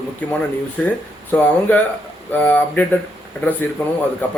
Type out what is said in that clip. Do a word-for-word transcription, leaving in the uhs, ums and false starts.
முக்கியமான news. So அவங்க updated address இருக்கணும். அதுக்கப்புறம்.